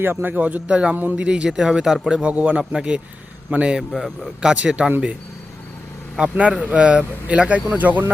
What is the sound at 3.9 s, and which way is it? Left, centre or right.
Speech, centre.